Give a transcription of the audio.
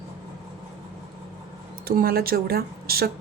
तुम्हाला जेवढ्या शक्य.